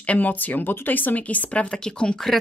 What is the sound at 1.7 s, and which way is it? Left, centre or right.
Speech, centre.